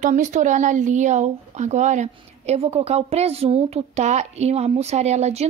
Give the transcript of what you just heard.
Tô misturando ali, ó, agora eu vou colocar o presunto, tá? E uma mussarela de